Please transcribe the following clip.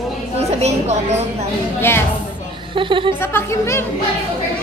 Yung sabihin ko, tulog na. Yes. Isa pa, Kimber.